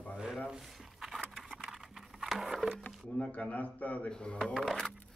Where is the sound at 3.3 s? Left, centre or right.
Left.